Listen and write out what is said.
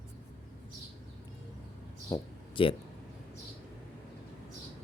67